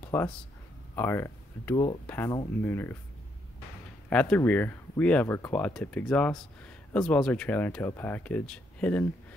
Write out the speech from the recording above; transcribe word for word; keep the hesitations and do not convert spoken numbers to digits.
plus our dual panel moonroof. At the rear, we have our quad tip exhaust, as well as our trailer and tow package hidden.